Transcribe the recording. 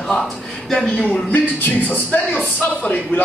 Heart. Then you will meet Jesus. Then your suffering will